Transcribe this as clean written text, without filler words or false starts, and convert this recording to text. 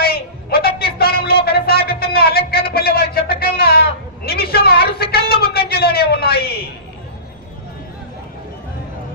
మొదటి స్థానంలో కొనసాగుతున్న అలంకరణపల్లి వారి జత కన్నా నిమిషం 6 సెకండ్ల ముందంజలోనే ఉన్నాయి.